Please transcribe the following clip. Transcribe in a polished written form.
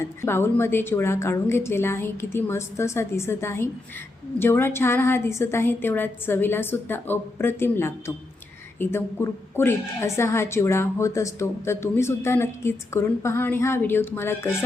बाउलमध्ये चिवडा काढून घेतलेला आहे. किती मस्त असा दिसत आहे. जेवढा छान हा दिसत आहे तेवढा चवीलासुद्धा अप्रतिम लागतो. एकदम कुरकुरीत असा हा चिवडा होत असतो. तर तुम्हीसुद्धा नक्कीच करून पहा आणि हा व्हिडिओ तुम्हाला कसा